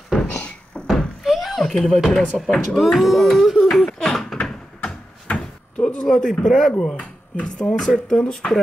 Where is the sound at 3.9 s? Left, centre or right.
Centre.